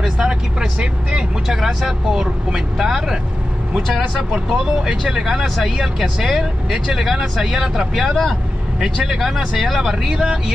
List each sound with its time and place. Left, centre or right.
0.0 s speech: centre
4.2 s speech: centre